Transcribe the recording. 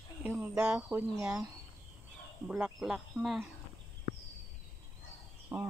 Yung dahon niya, bulaklak na. Oh.